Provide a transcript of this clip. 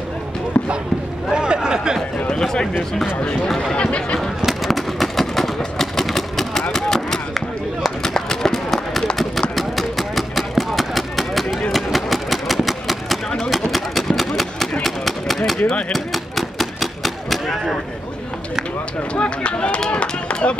It looks like there's something on her shoulder. Can't get him. Not hitting it?